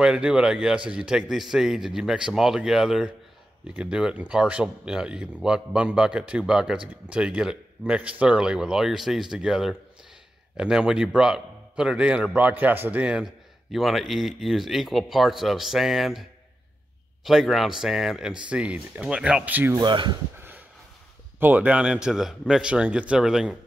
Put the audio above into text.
Way to do it, I guess, is you take these seeds and you mix them all together. You can do it in partial, you know, you can walk one bucket, two buckets until you get it mixed thoroughly with all your seeds together. And then when you put it in or broadcast it in, you want to use equal parts of sand, playground sand, and seed. And what helps you pull it down into the mixer and gets everything